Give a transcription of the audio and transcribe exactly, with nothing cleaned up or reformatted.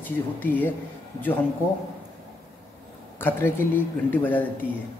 चीज़ होती है जो हमको खतरे के लिए घंटी बजा देती है।